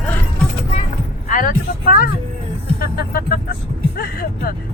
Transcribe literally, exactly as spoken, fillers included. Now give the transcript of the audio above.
आरवचे पप्पा.